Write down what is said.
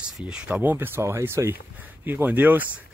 Desfecho, tá bom, pessoal? É isso aí. Fique com Deus.